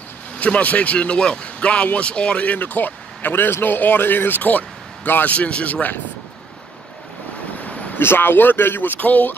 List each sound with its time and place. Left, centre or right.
0.4 s a man's voice: left
7.5 s a sound: left
8.0 s speech: left